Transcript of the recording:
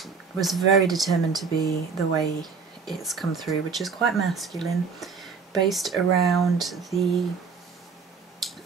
Was very determined to be the way it's come through, which is quite masculine, based around the